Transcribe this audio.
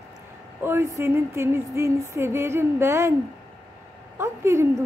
Oy senin temizliğini severim ben. Aferin.